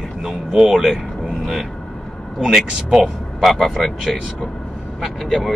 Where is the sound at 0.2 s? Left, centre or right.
Centre.